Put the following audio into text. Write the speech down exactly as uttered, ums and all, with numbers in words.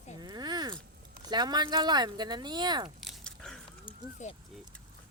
อืมแซลมอนก็อร่อยเหมือนกันนะเนี่ย เจ็บ